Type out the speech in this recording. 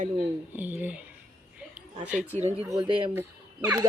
এই রে। আর সেই চিরঞ্জিত বলতে মধু।